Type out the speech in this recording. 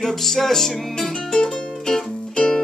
Obsession.